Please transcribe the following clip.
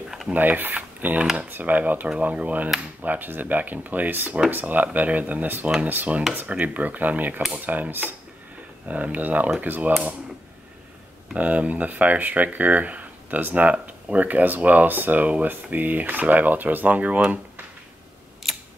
Knife in Survive Outdoor longer one and latches it back in place. Works a lot better than this one. This one's already broken on me a couple times. Does not work as well. The Firestriker does not work as well, so with the Survive Outdoors longer one.